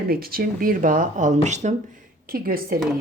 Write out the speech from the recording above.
Için bir bağ almıştım ki göstereyim.